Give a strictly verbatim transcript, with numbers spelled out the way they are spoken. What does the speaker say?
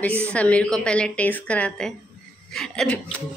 इस समीर को पहले टेस्ट कराते हैं।